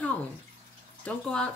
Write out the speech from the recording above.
Home. Don't go out.